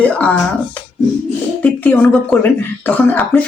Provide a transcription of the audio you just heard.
তৃপ্তি অনুভব করবেন, তখন আপনি।